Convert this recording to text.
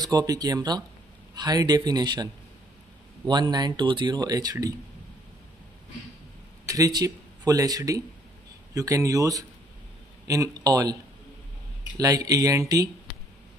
Copy camera, high definition 1920 HD, 3 chip full HD. You can use in all like ENT.